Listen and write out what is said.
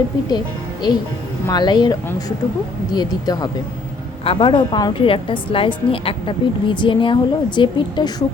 পিঠে এই মালাইয়ের অংশটুকু দিয়ে দিতে হবে। আবারও পাউরুটির একটা স্লাইস নিয়ে একটা পিঠ ভিজিয়ে নেওয়া হলো। যে পিঠটা।